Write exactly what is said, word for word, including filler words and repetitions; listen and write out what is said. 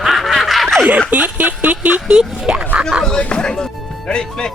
Ready, play.